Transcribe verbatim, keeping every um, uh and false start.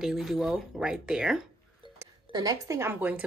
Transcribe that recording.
Daily Duo right there. The next thing I'm going to